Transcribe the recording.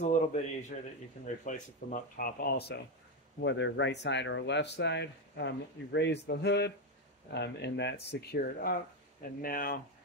A little bit easier that you can replace it from up top also, whether right side or left side. You raise the hood and that's secured up, and now